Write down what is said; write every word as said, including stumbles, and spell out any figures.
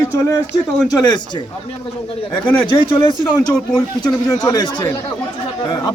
চলে এসছি তখন চলে এসছে। এখানে যেই চলে এসছি তখন চো- পিছনে পিছনে চলে এসছে। হ্যাঁ।